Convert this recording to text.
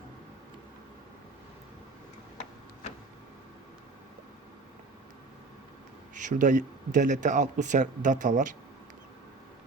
Şurada delete all user data var.